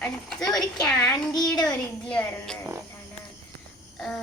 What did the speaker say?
അടുത്ത് ഒരു ക്യാൻഡിയുടെ ഒരു ഇതിൽ വരുന്ന ഇതാണ്.